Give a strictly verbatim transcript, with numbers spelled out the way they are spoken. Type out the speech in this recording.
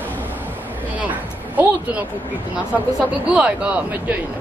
うん、オーツのクッキーってな、サクサク具合がめっちゃいいね。